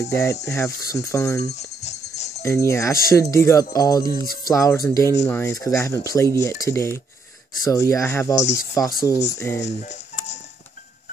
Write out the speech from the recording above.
Like that, have some fun. And yeah, I should dig up all these flowers and dandelions because I haven't played yet today. So yeah, I have all these fossils and